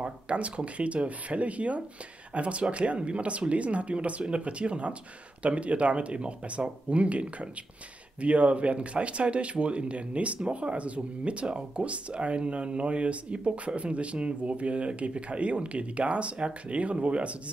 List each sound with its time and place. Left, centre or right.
0.0 s speech: right